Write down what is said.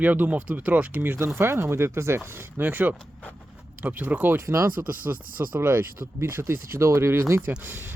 Я думав, тут трошки між Донфенгом і ДТЗ. Ну, якщо враховувати фінансову та составляючу, тут більше 1000 доларів різниця.